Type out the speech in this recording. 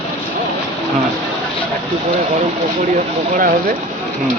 হ্যাঁ। একটু পরে গরম পকোড়া হবে। হুম।